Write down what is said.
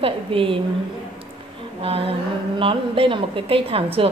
Vậy vì đây là một cái cây thảo dược.